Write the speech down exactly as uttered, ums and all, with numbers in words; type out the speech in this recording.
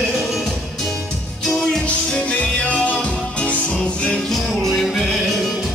Tu ești femeia sufletului meu.